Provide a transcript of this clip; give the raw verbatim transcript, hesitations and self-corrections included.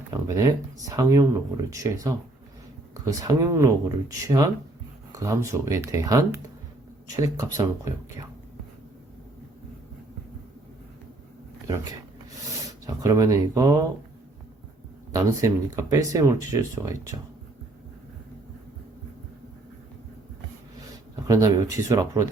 양변에 상용 로그를 취해서 그 상용 로그를 취한 그 함수에 대한 최대값을 한번 구해볼게요. 이렇게. 자, 그러면은 이거 나눗셈이니까 뺄셈으로 찢을 수가 있죠. 자, 그런 다음에 이 지수를 앞으로.